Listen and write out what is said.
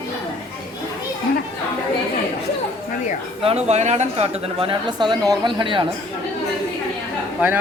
ഇതാണ് വയനാടൻ കാട്ടുതേൻ. വയനാട്ടിലെ സാധാരണ നോർമൽ ഹണിയാണ്. വയനാട്.